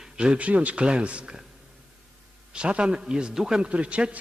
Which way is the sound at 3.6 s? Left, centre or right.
Right.